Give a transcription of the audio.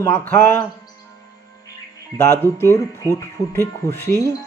মাখা, দাদু তোর ফুটফুটে খুশি।